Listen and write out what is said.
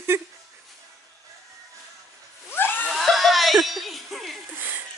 Why?